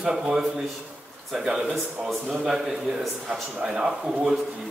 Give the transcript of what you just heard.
Verkäuflich. Sein Galerist aus Nürnberg, der hier ist, hat schon eine abgeholt. Die